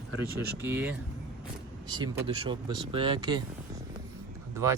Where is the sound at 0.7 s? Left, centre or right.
Centre.